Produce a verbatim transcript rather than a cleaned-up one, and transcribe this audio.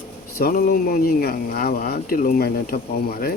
ဇောင်းနှစ်လုံးပေါင်းခြင်းကငါးပါတစ်လုံးမိုင်နဲ့ထပ်ပေါင်းပါတယ်။